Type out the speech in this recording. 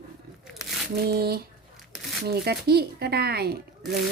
มีกะทิก็ได้หรือ